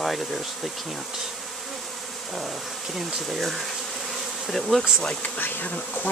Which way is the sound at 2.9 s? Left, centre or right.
Centre.